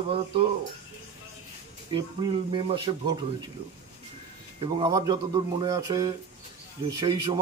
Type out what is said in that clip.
তো April May মাসে vote হয়েছিল এবং আমার যতদূর মনে আছে যে সেই সময়।